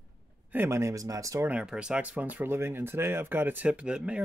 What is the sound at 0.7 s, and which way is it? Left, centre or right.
Speech, right.